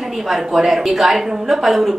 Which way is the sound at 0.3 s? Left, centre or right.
Centre.